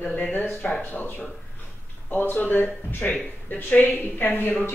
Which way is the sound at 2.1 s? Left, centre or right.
Left.